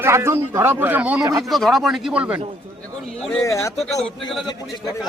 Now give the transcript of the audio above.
চারজন ধরা পড়েছে, মৌন অভিযুক্ত ধরা পড়েনি, কি বলবেন? দেখুন, মূল অভিযুক্তকে ধরতে গেলে তো পুলিশকে।